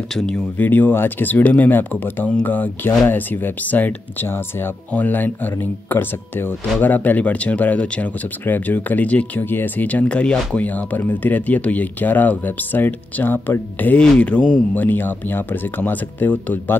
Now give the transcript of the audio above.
To new video. आज के इस वीडियो में मैं आपको बताऊंगा 11 ऐसी वेबसाइट जहां से आप ऑनलाइन अर्निंग कर सकते हो। तो अगर आप पहली बार चैनल पर आए तो चैनल को सब्सक्राइब जरूर कर लीजिए, क्योंकि ऐसी ही जानकारी आपको यहां पर मिलती रहती है। तो ये 11 वेबसाइट जहां पर ढेरों मनी आप यहां पर से कमा सकते हो। तो बात